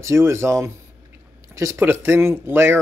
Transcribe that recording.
Do is just put a thin layer.